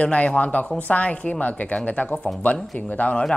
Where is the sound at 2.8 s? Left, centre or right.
Left.